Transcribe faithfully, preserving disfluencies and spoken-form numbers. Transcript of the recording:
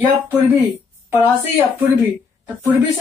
या पूर्वी, परासी या पूर्वी, तो पूर्वी से।